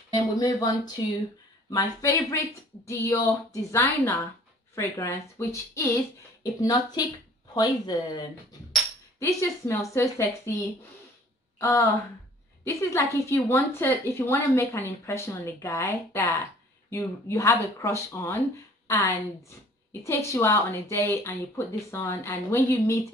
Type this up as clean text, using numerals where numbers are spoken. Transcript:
And we move on to my favorite Dior designer fragrance, which is Hypnotiq Poison. This just smells so sexy. Oh, this is like if you want to make an impression on a guy that you have a crush on, and it takes you out on a date and you put this on, and when you meet